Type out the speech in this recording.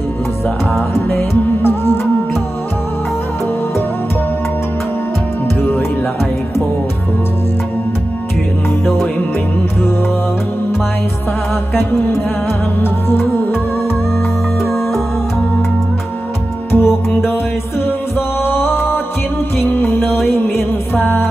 Dạ lên đường, gửi lại phố phường chuyện đôi mình thương, mai xa cách ngàn phương. Cuộc đời sương gió chiến tranh nơi miền xa.